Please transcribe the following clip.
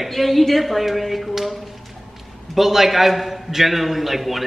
Yeah, you did play really cool. But like I've generally like wanted.